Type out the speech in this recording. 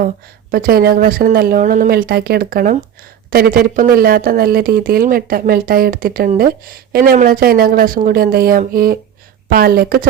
അപ്പോൾ ചൈന ഗ്രാസിന് നല്ലോണം ഒന്ന് മെൽട്ടാക്കി എടുക്കണം. തരിതരിപ്പൊന്നും ഇല്ലാത്ത നല്ല രീതിയിൽ മെൽട്ടായി എടുത്തിട്ടുണ്ട്. ഇനി നമ്മൾ ചൈന ഗ്രാസും കൂടി എന്ത് ചെയ്യാം, ഈ പാലിലേക്ക്.